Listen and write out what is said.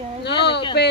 No, pero.